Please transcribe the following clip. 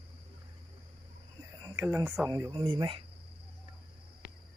กำลังส่องอยู่มีไหม